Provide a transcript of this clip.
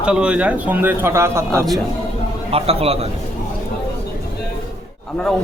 চালু হয়ে যায় সন্ধ্যে 6টা 7টা অবধি, 8টা খোলা থাকে। আপনারা।